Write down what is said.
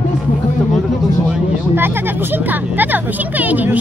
To mądre to wolniej, nie? Tato, Wisienka, tato, Wisienka jedzie.